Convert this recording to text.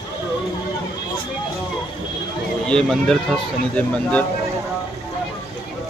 तो ये मंदिर था शनिदेव मंदिर।